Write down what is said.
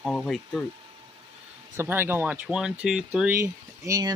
all the way through. So I'm probably gonna watch 1, 2, 3, and